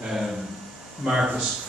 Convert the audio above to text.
Marcus.